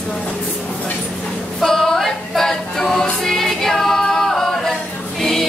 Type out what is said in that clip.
Vor etwa 1000 Jahren.